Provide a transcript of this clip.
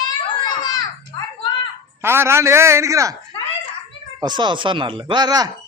రాండి. ఏ ఎనికిరా, వస్తా వస్తా అన్నారులే. రా రా.